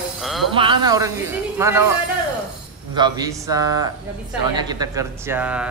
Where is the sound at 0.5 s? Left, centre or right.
Centre.